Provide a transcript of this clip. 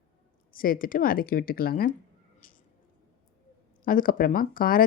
சேர்த்துட்டு வதக்கி விட்டுக்கலாங்க. அதுக்கப்புறமா கார.